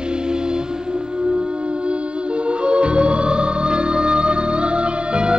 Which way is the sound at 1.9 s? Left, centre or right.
Right.